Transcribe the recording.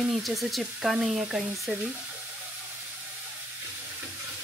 नीचे से चिपका नहीं है कहीं से भी।